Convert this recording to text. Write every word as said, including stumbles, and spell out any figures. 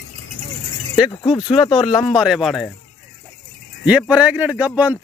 एक खूबसूरत और लंबा रेवाड़ है। ये प्रेग्नेंट गब्बन।